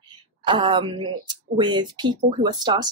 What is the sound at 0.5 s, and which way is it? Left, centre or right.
Speech, centre.